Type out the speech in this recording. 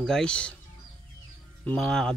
Guys, mga.